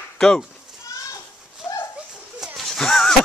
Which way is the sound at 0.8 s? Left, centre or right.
Left.